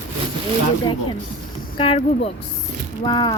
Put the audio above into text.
এই যে দেখেন, cargo box, wow.